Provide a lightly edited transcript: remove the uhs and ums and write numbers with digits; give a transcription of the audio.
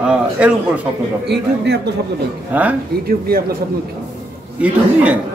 এরকম কোনো স্বপ্ন টপ্ন। ইউটিউব নিয়ে আপনার স্বপ্নটা কি? হ্যাঁ, ইউটিউব নিয়ে আপনার স্বপ্ন কি? ইউটিউব নিয়ে?